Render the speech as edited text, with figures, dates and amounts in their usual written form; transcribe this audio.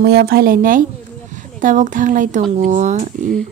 Muya phailainai tabuk thanglai tongo.